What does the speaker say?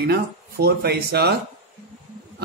4 5 are.